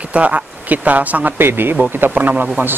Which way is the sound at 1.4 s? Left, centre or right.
Right.